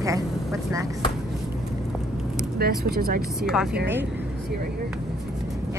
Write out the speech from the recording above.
Okay, what's next? This, which is I just see Coffee Mate. See it right here.